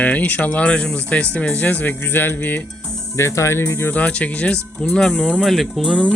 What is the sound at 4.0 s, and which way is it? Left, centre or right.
Speech, left.